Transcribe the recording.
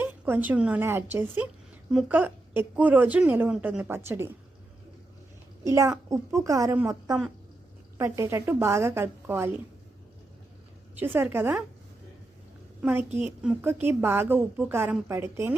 కొంచెం నూనె యాడ్ చేసి ముక్క ఎక్కువ రోజులు నిలువ ఉంటుంది పచ్చడి. ఇలా ఉప్పు కారం మొత్తం పట్టేటట్టు బాగా కలుపుకోవాలి. చూసారు కదా, మనకి ముక్కకి బాగా ఉప్పు కారం పడితేనే.